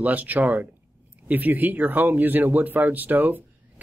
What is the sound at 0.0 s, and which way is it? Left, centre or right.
Speech, right.